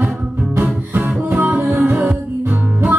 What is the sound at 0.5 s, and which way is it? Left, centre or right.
Music, right.